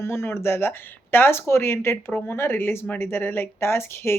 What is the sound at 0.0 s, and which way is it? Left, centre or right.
Speech, left.